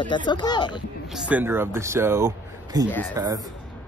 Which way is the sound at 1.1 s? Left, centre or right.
Centre.